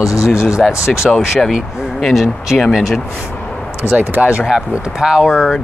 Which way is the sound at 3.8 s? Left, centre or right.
Right.